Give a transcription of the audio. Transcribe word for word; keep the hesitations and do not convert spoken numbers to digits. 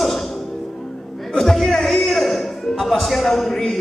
Usted quiere ir a pasear a un río.